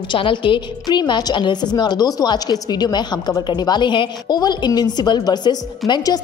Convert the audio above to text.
Channel के pre match analysis में। और दोस्तों आज के इस वीडियो में हम कवर करने वाले हैं Oval Invincible versus Manchester.